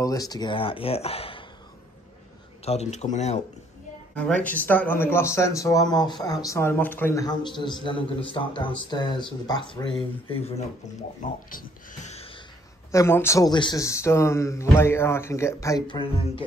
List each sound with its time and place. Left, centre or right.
0.0 s a man's voice: centre
2.6 s speech: left
4.1 s a man's voice: centre
12.9 s a man's voice: centre